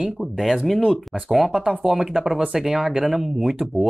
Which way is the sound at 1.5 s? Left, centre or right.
Right.